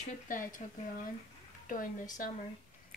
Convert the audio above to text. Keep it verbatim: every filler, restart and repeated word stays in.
Trip that I took her on during the summer.